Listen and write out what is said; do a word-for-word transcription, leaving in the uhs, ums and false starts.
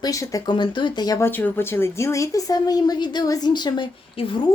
Пишете, коментуєте. Я бачу, ви почали ділитися моїми відео з іншими і в групі.